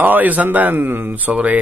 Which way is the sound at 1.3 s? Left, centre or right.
Right.